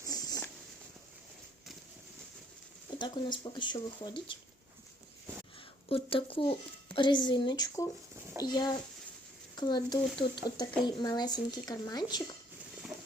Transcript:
Отак у нас поки що виходить. От таку резиночку я кладу тут от такий малесенький карманчик.